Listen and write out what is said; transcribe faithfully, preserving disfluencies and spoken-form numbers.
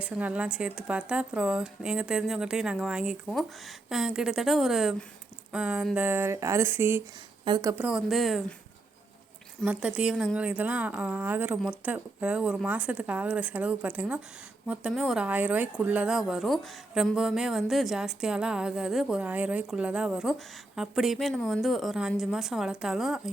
Ration கார்டெலாம் சேர்த்து பார்த்தா அப்புறம் எங்கள் தெரிஞ்சவங்ககிட்டையும் நாங்கள் வாங்கிக்குவோம். கிட்டத்தட்ட ஒரு அந்த அரிசி, அதுக்கப்புறம் வந்து மற்ற தீவனங்கள் இதெல்லாம் ஆகிற மொத்த, அதாவது ஒரு மாதத்துக்கு ஆகிற செலவு பார்த்திங்கன்னா மொத்தமே ஒரு ஆயிரரூவாய்க்குள்ளே தான் வரும். ரொம்பவுமே வந்து ஜாஸ்தியாலாம் ஆகாது, ஒரு ஆயிரரூவாய்க்குள்ளே தான் வரும். அப்படியுமே நம்ம வந்து ஒரு அஞ்சு மாதம் வளர்த்தாலும்.